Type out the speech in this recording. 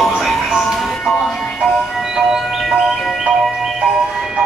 ございます。